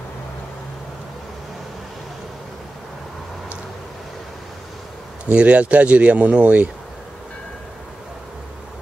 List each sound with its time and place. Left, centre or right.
5.2 s speech: right